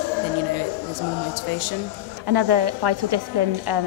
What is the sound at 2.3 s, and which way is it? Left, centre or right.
A woman's voice, right.